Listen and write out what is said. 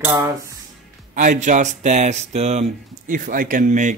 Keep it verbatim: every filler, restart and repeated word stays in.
Cars. I just test um, if I can make.